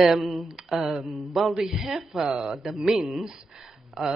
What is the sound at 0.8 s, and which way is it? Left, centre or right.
Speech, centre.